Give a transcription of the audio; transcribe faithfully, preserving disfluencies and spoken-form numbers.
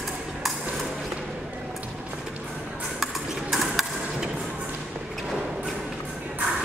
(no speech)